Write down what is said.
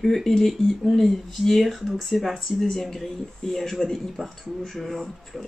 E et les I, on les vire. Donc c'est parti, deuxième grille. Et je vois des I partout, j'ai envie de pleurer.